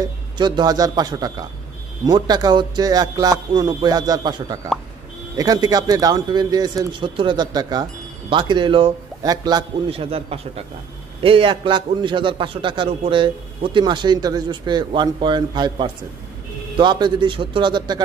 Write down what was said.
14,500 টাকা। মোট টাকা হচ্ছে 1,89,500 টাকা। এখান থেকে আপনি ডাউন পেমেন্ট দিয়েছেন 70,000 টাকা, বাকি রইল 1,19,500 টাকা। এই 1,19,500 টাকার উপরে প্রতি মাসে ইন্টারেস্ট বসবে 1.5%। তো আপনি যদি 70,000 টাকা।